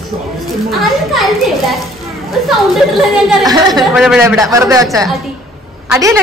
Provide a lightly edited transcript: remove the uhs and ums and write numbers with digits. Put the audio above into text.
ഇവിടെ ഇവിടെ ഇവിടെ വെറുതെ വെച്ച അടിയല്ല.